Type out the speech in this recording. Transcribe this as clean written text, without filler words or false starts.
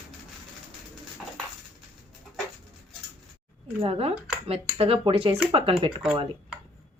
ఇలాగా మెత్తగా పొడి చేసి పక్కన పెట్టుకోవాలి.